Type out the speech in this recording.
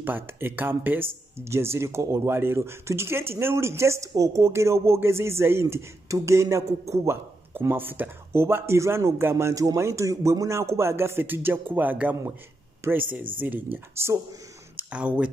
Part ekampes gye ziriko olwaleero. Tujjukire nti ne luli just okwogera obwogezi Israel nti tugenda kukuba ku mafuta, oba Iran okugamba nti omanyi bwe munaakuba agaffe tujja kukuba agammwe, prices zirinnya. So awo.